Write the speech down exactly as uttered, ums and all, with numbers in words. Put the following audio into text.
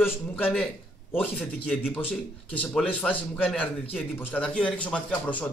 Μου έκανε όχι θετική εντύπωση και σε πολλές φάσεις μου έκανε αρνητική εντύπωση. Καταρχήν δεν έχει σωματικά προσόντα.